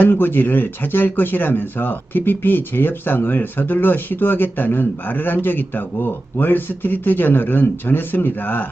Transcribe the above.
고지를 차지할 것이라면서 TPP 재협상을 서둘러 시도하겠다는 말을 한 적 있다고 월스트리트 저널은 전했습니다.